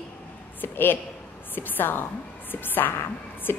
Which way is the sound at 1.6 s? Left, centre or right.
Left.